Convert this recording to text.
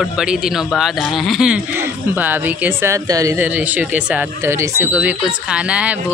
बड़ी दिनों बाद आए हैं भाभी के साथ और इधर रिशु के साथ। तो रिशु को भी कुछ खाना है।